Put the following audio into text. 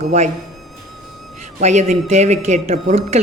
வாங்குவாய். வயதின் தேவைக்கேற்ற பொருட்கள்.